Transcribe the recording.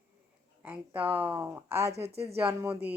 একদম আজ হচ্ছে জন্মদিন।